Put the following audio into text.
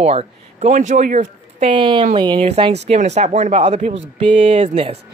Go enjoy your family and your Thanksgiving and stop worrying about other people's business.